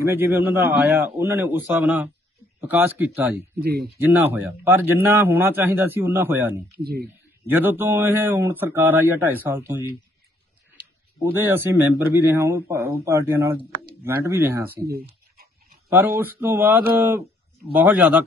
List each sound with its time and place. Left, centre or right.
0.0 s a man's voice: centre
3.6 s speech: right
4.0 s a man's voice: centre
6.8 s speech: right
7.4 s a man's voice: centre
11.3 s a man's voice: centre
14.8 s speech: right
16.2 s a man's voice: centre